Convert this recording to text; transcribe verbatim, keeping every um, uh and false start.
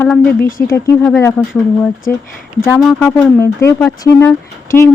যে বৃষ্টিটা কীভাবে দেখো শুরু হচ্ছে, জামা কাপড় মেলতেও পারছি না ঠিক।